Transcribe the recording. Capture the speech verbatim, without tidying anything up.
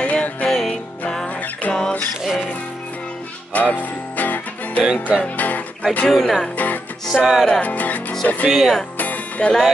Je heen naar klas één. Harvey, Duncan, Arjuna, Sarah, Sophia.